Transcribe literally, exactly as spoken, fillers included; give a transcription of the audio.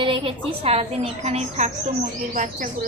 রেখেছি, সারাদিন এখানেই থাকতো মুরগির বাচ্চাগুলো।